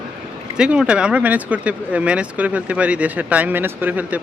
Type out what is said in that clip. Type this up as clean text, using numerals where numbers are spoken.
যে কোনো টাইম আমরা ম্যানেজ করে ফেলতে পারি, দেশের টাইম ম্যানেজ করে ফেলতে।